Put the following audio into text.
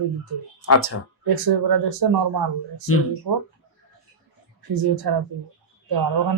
দিতে। আচ্ছা। X ray করে দেখছে normal, X ray report, physiotherapy দেওয়ার ওখানে।